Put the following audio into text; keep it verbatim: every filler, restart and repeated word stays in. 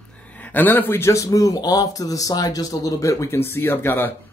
And then if we just move off to the side just a little bit, we can see I've got a